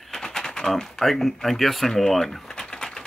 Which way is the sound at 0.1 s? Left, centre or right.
Centre.